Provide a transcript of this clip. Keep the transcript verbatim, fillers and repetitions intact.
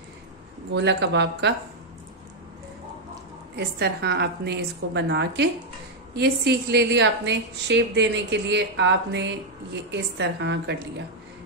गोला कबाब का। इस तरह आपने इसको बना के ये सीख ले लिया आपने, शेप देने के लिए आपने ये इस तरह कर लिया।